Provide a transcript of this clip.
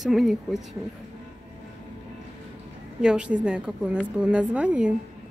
Мы не хотим их. Я уж не знаю, какое у нас было название.